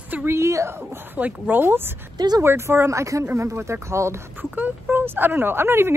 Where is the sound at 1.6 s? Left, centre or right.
Right.